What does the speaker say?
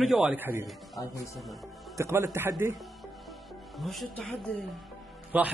جوالك حبيبي؟ iPhone 7. تقبل التحدي؟ وش التحدي؟ راح.